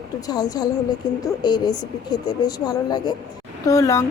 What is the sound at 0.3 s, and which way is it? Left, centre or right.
A woman's voice, centre.